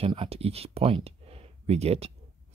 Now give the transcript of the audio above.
At each point, we get.